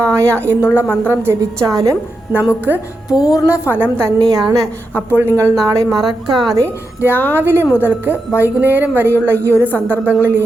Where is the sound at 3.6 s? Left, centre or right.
Right.